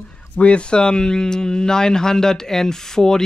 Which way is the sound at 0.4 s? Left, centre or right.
Left.